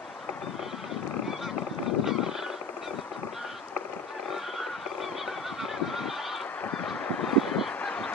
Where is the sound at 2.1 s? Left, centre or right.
Centre.